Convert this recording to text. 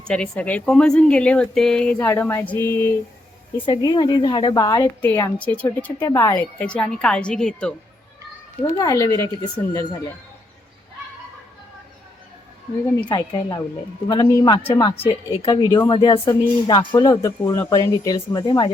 बिचारे सगळे कोमेजून गेले होते. हे झाडं माझी, ही सगळी माझी झाडं बाळ आहेत, ते आमचे छोटे छोटे बाळ आहेत, त्याची आम्ही काळजी घेतो. हे बघा, ॲलोवेरा किती सुंदर झालंय. बघा मी काय काय लावलंय. तुम्हाला मी मागच्या मागच्या एका व्हिडिओमध्ये असं मी दाखवलं होतं पूर्णपणे डिटेल्समध्ये माझ्या.